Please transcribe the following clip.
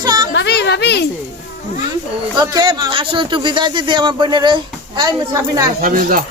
ভাবি ভাবি। ওকে, আসো একটু বিদায় দিয়ে আমার বোনের। এই সাবিনা।